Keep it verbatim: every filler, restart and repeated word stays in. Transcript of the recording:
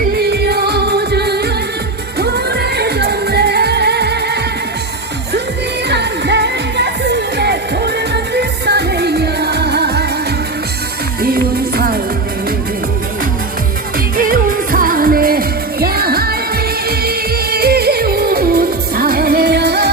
요즘 오래전에 순진한 내 가슴에 돌을 던진 사내야. 미운 사내, 미운 사내 야, 미운 사내야.